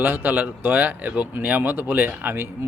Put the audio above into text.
আল্লাহ তাআলার দয়া এবং নিয়ামত বলে আমি।